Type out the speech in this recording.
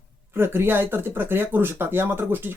प्रक्रिया आहे तर ती प्रक्रिया करू शकतात. या मात्र गोष्टीची.